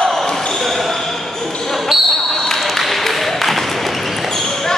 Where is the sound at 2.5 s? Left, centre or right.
Centre.